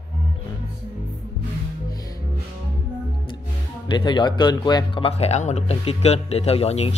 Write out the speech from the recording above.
Để theo dõi kênh của em, các bác hãy ấn vào nút đăng ký kênh để theo dõi những.